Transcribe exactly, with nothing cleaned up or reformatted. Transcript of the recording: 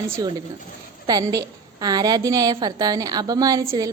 കൊണ്ടിരുന്നു. തന്റെ ആരാധ്യനായ ഭർത്താവിനെ അപമാനിച്ചതിൽ.